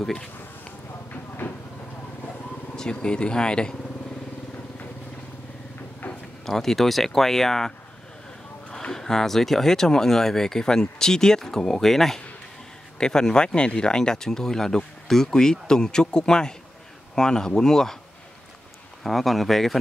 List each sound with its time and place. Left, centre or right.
1.4 s vehicle: left
2.7 s speech: centre
6.0 s a sound: left
6.4 s speech: centre
8.6 s a sound: left
8.9 s speech: centre
19.0 s speech: centre